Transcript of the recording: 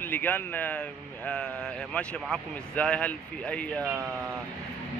اللجان ماشية معاكم إزاي؟ هل في اي؟